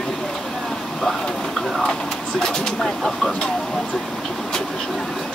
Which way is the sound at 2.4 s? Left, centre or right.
Centre.